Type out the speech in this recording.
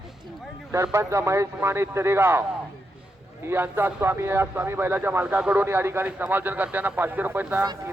सरपंच महेश माने चरेगाव यांचा स्वामी, या स्वामी बैलाच्या मालकाकडून या ठिकाणी समालोचन करताना 500 रुपयाचा.